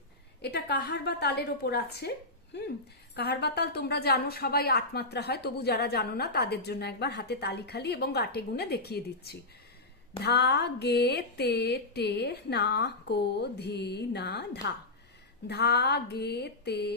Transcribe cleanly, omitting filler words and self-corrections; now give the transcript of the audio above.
এটা কাহারবা তালের ওপর আছে। কাহারবা তাল তোমরা জানো সবাই 8 মাত্রা হয়, তবু যারা জানো না তাদের জন্য একবার হাতে তালি খালি এবং গাঁটে গুনে দেখিয়ে দিচ্ছি। ধা গে তে টে না কো ধি না ধা, ধা গে তে।